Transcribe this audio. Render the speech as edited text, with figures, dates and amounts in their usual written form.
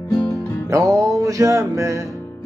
Non, jamais.